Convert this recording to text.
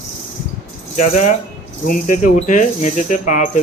যারা ঘুম থেকে উঠে মেঝেতে পা।